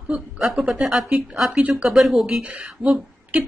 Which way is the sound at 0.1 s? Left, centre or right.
Centre.